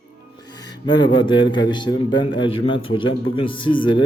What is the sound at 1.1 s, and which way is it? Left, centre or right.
Speech, centre.